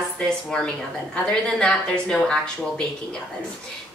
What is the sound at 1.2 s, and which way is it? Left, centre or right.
A woman's voice, centre.